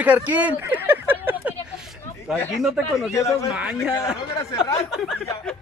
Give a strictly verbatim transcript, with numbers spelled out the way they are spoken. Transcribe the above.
Jarquín. Aquí no te conocía esas mañas. Logra cerrar y ya.